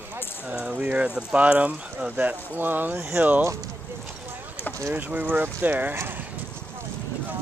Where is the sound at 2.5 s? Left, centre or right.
Right.